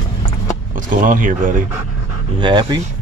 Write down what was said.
What's going on here, buddy? You happy?